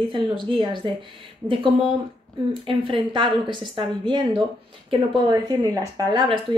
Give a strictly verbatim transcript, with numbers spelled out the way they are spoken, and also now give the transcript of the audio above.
Dicen los guías de, de cómo enfrentar lo que se está viviendo, que no puedo decir ni las palabras, tú